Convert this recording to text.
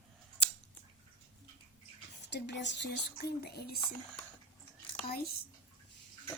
Dur biraz suya sokayım da erisin. Ay.